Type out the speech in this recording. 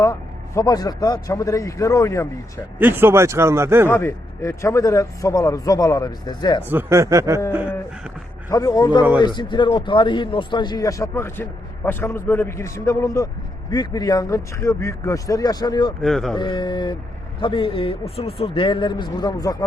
Sobacılıkta Çamlıdere ilkleri oynayan bir ilçe. İlk sobayı çıkaranlar değil mi? Tabii Çamlıdere sobaları, zobaları bizde zer. Tabii ondan o Zobaları. esintiler, o tarihi nostaljiyi yaşatmak için başkanımız böyle bir girişimde bulundu. Büyük bir yangın çıkıyor, büyük göçler yaşanıyor. Evet abi. Tabii usul usul değerlerimiz buradan uzaklaşıyor.